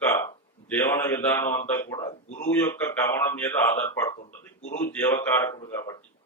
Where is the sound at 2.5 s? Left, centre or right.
Centre.